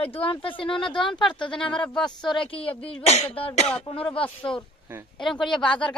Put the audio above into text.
ওই দোকান পেছনে না দোকান পারতো যেন আমরা বছরে কি 20 বছর 10 15 বছর এরকম করিয়া বাজার।